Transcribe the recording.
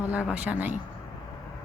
বলার ভাষা নাই।